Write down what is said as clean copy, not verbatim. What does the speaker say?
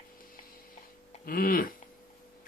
うん。